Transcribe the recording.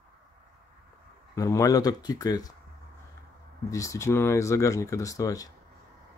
Нормально так тикает. Действительно, надо из загашника доставать.